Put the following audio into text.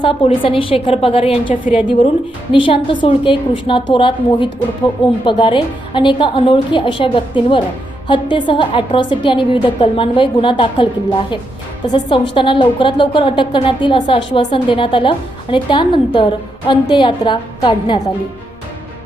पोलिसांनी शेखर पगारे यांच्या फिर्यादीवरून निशांत सुळके, कृष्णा थोरात, मोहित उर्फ ओम पगारे आणि एका अनोळखी अशा व्यक्तींवर हत्येसह ॲट्रॉसिटी आणि विविध कलमान्वये गुन्हा दाखल केलेला आहे. तसंच संशयितांना लवकरात लवकर अटक करण्यात येईल असं आश्वासन देण्यात आलं आणि त्यानंतर अंत्ययात्रा काढण्यात आली.